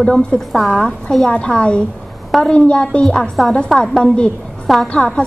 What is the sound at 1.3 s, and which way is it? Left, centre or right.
A woman's voice, centre.